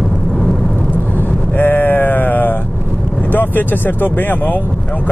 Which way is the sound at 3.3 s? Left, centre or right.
Left.